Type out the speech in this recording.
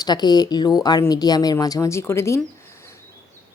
টাকে লো আর মিডিয়ামের মাঝামাঝি করে দিন।